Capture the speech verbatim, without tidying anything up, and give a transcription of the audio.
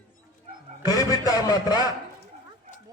ಕೈ ಬಿಟ್ಟಾಗ ಮಾತ್ರ.